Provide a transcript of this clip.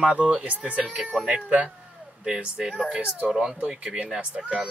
Este es el que conecta desde lo que es Toronto y que viene hasta acá.